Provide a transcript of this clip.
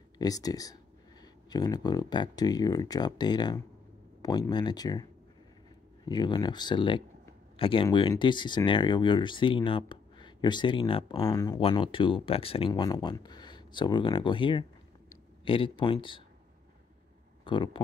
Is this. You're going to go back to your job data, point manager. You're going to select, again, we're in this scenario, you're setting up on 102, backsighting 101. So we're going to go here, edit points, go to